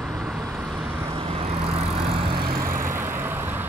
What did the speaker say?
(no speech)